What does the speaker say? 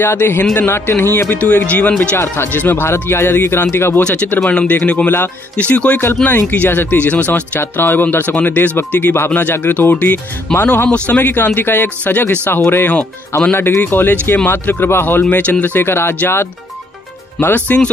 आजाद हिंद नाट्य नहीं अपितु एक जीवन विचार था, जिसमें भारत की आजादी की क्रांति का वो सचित्र वर्णन देखने को मिला जिसकी कोई कल्पना नहीं की जा सकती, जिसमें समस्त छात्राओं एवं दर्शकों ने देशभक्ति की भावना जागृत हो उठी, मानो हम उस समय की क्रांति का एक सजग हिस्सा हो रहे हों। अमरनाथ डिग्री कॉलेज के मातृ कृपा हॉल में चंद्रशेखर आजाद, भगत सिंह।